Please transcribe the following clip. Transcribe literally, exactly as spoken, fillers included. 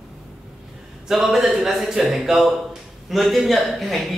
Rồi và bây giờ chúng ta sẽ chuyển thành câu người tiếp nhận cái hành vi.